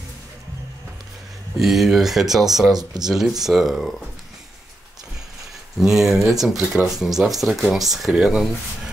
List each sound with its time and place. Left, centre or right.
1.6 s speech: centre
5.8 s speech: centre